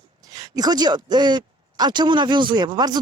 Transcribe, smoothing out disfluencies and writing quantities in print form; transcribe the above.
I chodzi o... A czemu nawiązuję? Bo bardzo